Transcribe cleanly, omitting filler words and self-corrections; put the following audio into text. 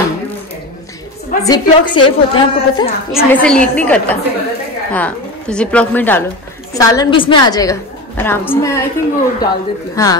Ziplock safe होते हैं, आपको पता है, इसमें से लीक नहीं करता। हाँ, तो जिपलॉक में डालो, सालन भी इसमें आ जाएगा आराम से। मैं I think वो डाल देती हूँ। हाँ।